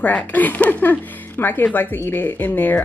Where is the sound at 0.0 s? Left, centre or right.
Left.